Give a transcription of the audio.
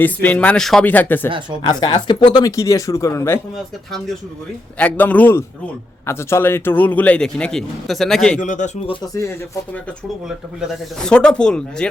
স্প্রিন মানে সবই থাকতেছে। হ্যাঁ, সবই আছে। আজকে প্রথমে কি দিয়ে শুরু করবেন ভাই? প্রথমে আজকে থান দিয়ে শুরু করি। একদম রুল। রোল। আচ্ছা চলেন একটু রুল গুলাই দেখি নাকি নাকি এগুলো শুরু করতেছি। এই যে প্রথমে একটা ছোট ফুল একটা ফুলটা দেখাইতেছি। ছোট ফুল।